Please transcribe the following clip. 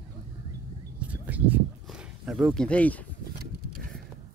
A broken face.